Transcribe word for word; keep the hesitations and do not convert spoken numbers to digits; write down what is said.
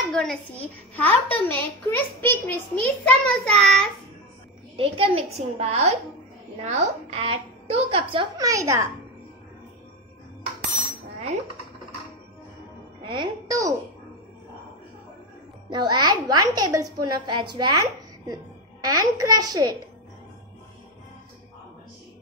Gonna see how to make crispy crispy samosas. Take a mixing bowl. Now add two cups of maida. One and two. Now add one tablespoon of ajwain and crush it.